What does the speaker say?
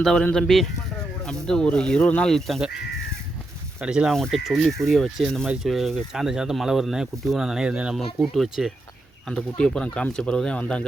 இந்த வரேன் தம்பி அப்படின்ட்டு ஒரு 20 நாள் இழுத்தாங்க. கடைசியில் அவங்ககிட்ட சொல்லி புரிய வச்சு, இந்த மாதிரி சாயந்தரம் சாயந்தரம் மழை வருந்தேன், குட்டி பூரா நனையுதுண்ணே, நம்ம கூட்டு வச்சு அந்த குட்டியை பூரா காமிச்ச பிறகு தான் வந்தாங்க.